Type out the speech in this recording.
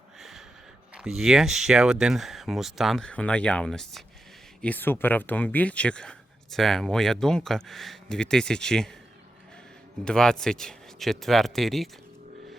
Є ще один Мустанг в наявності. І супер автомобільчик, це моя думка, 2024 рік.